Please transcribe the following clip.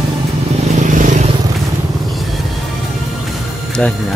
Đây, nhà.